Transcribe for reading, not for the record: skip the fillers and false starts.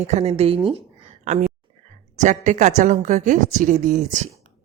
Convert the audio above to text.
এখানে দেইনি, আমি 4টে কাঁচা লঙ্কাকে চিড়ে দিয়েছি।